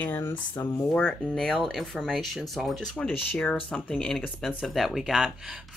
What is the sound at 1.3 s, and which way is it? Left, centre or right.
Speech, centre.